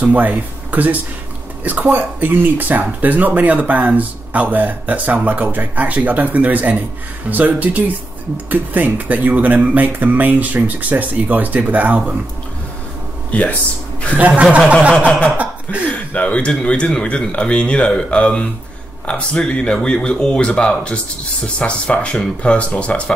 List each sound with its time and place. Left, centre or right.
0.0 s speech: right
13.3 s speech: left
14.1 s speech: right
14.9 s speech: centre